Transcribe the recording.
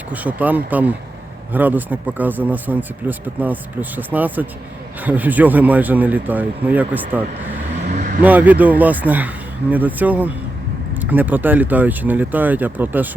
Що там градусник показує на сонці плюс 15, плюс 16, бджоли майже не літають. Ну, якось так. Ну а відео, власне, не до цього. Не про те, літають чи не літають, а про те, що